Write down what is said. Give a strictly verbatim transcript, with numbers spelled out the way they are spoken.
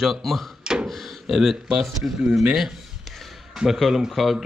Mı? Evet, bastı düğme. Bakalım kaldı.